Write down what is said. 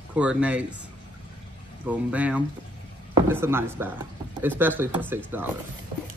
Coordinates. Boom, bam. It's a nice buy, especially for $6.